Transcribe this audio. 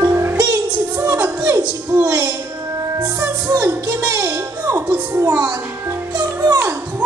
啉一纸对一杯，三寸金的我不穿，甘愿。